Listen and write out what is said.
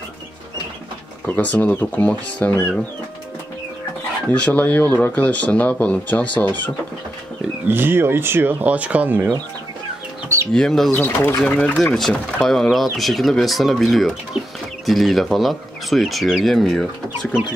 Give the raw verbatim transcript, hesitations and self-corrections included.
Kakasına da dokunmak istemiyorum. İnşallah iyi olur arkadaşlar. Ne yapalım? Can sağ olsun. Yiyor, içiyor, aç kalmıyor. Yem de zaten toz yem verdiğim için hayvan rahat bir şekilde beslenebiliyor. Diliyle falan. Su içiyor, yemiyor. Sıkıntı.